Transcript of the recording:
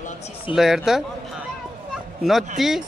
ल हेर त, नत्ती।